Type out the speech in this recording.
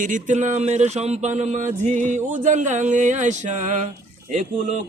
রীত নামের সম্পান মাঝি উজান গাঙে আইসা একুল।